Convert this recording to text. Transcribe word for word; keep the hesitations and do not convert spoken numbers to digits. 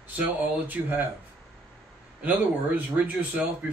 Sell all that you have. In other words, rid yourself